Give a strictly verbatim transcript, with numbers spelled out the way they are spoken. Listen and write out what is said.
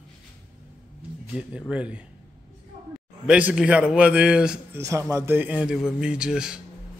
Getting it ready. Basically how the weather is, is how my day ended with me just